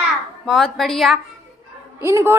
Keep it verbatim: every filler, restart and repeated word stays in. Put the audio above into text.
बहुत बढ़िया। इन।